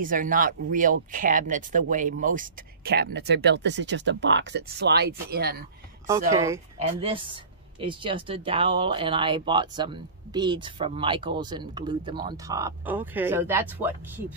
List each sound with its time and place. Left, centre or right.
0.0 s speech: right
6.3 s speech: centre